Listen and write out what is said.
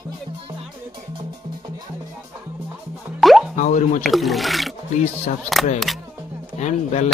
మా ఊరి ముచ్చట్లు. Please subscribe and bell.